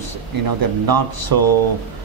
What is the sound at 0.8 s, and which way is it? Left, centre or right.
Speech, right.